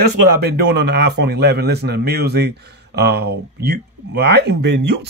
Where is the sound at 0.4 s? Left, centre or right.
Right.